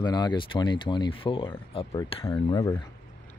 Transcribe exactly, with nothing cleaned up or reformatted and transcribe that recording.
In August twenty twenty-four, Upper Kern River.